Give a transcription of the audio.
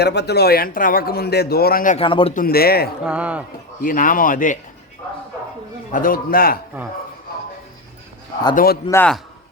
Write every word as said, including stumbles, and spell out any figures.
తిరుపతిలో ఎంటర్ అవ్వకముందే దూరంగా కనబడుతుంది ఈ నామం అదే. అర్థమవుతుందా? అర్థమవుతుందా?